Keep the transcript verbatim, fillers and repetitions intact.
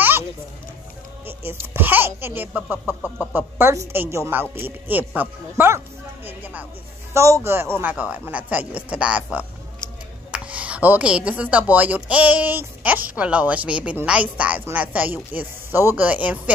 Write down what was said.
Packed. It is packed and it bursts in your mouth, baby. It bursts in your mouth. It's so good. Oh my God. When I tell you, it's to die for. Okay, this is the boiled eggs. Extra large, baby. Nice size. When I tell you, it's so good and filling.